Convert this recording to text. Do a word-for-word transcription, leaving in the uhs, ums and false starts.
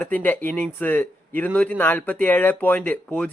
താരത്തിന്റെ ഇന്നിംഗ്സ് ഇരുന്നൂറ്റി നാൽപ്പത്തി ഏഴ് പോയിന്റ് പൂജ്യം.